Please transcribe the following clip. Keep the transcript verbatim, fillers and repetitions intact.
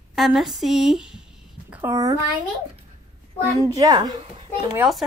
M S C card. Climbing. And yeah. And we also